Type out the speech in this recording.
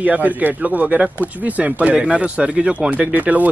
या फिर कैटलॉग वगैरह कुछ भी सैंपल देखना है तो सर की जो कॉन्टेक्ट डिटेल है वो।